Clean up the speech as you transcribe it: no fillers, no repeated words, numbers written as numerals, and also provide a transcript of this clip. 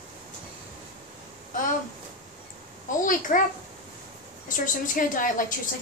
Holy crap. I swear someone's gonna die at like 2 seconds.